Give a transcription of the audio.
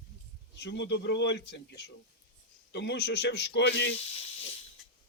Чому добровольцем пішов? Тому що ще в школі.